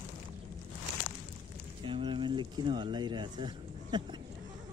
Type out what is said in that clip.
क्यामेराम्यानले किन हल्लाइरहेछ?